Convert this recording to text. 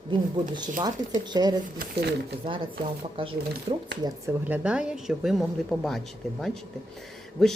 Він буде зшиватися через бісеринку. Зараз я вам покажу в інструкції, як це виглядає, щоб ви могли побачити. Бачите?